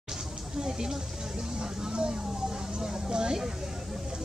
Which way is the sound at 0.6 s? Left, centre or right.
Centre.